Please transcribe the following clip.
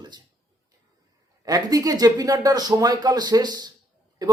একদিকে জেপি নাড্ডার সময়কাল শেষ এবং